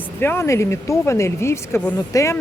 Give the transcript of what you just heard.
Різдвяне, лімітоване, львівське, воно темне.